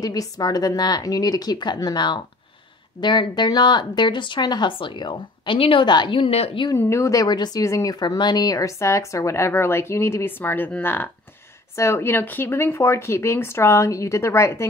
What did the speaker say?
To be smarter than that, and you need to keep cutting them out. They're not, they're just trying to hustle you. And you know that. You knew they were just using you for money or sex or whatever. Like, you need to be smarter than that. So, you know, keep moving forward, keep being strong. You did the right thing.